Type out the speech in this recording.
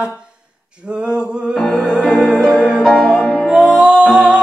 Je recommence.